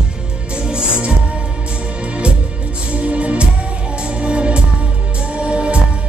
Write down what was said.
This time, in between the day and the night, the light.